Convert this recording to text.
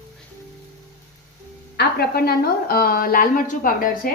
આ પ્રપન્નાનો લાલ મરચું પાવડર છે.